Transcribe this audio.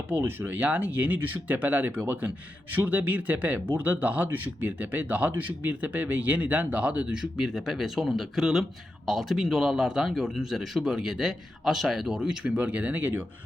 Oluşturuyor. Yani yeni düşük tepeler yapıyor. Bakın şurada bir tepe, burada daha düşük bir tepe, daha düşük bir tepe ve yeniden daha da düşük bir tepe ve sonunda kırılım 6000 dolarlardan gördüğünüz üzere şu bölgede aşağıya doğru 3000 bölgelerine geliyor.